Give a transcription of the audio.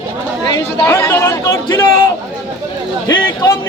আন্দোলন করছিল, ঠিক অমনি।